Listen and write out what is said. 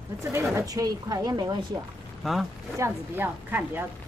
我这边有没有缺一块？应该没关系啊。啊？这样子比较看比较。